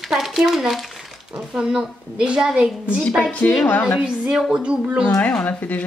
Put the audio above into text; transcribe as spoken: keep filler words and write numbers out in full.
Paquets, on a... Enfin non, déjà avec dix, dix paquets, ouais, paquets, on a, on a eu zéro doublon. Ouais, on a fait déjà.